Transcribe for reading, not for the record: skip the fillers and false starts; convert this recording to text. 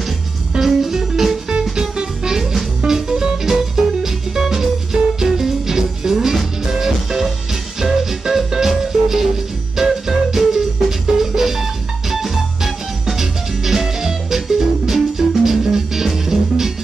(no speech)